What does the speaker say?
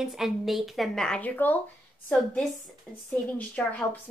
And make them magical. So this savings jar helps